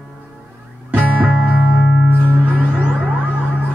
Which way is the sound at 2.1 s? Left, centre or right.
Right.